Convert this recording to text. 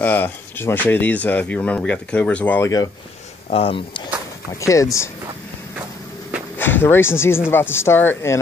Just want to show you these. If you remember, we got the Cobras a while ago. My kids, the racing season's about to start, and